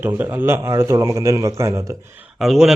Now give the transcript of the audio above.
ഉണ്ട്. നല്ല ആഴത്തുള്ള നമുക്ക് എന്തെങ്കിലും വെക്കാം അതിനകത്ത്. അതുപോലെ.